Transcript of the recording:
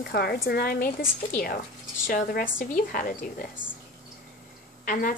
Cards, and then I made this video to show the rest of you how to do this. And that's